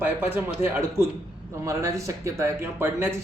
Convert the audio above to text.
पाईपाच्या मध्ये अडकून मरण्याची शक्यता आहे किंवा पडण्याची.